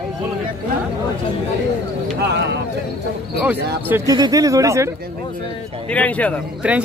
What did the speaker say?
हो, शेट, किती दिली जोडी शेट? 83,000. 83.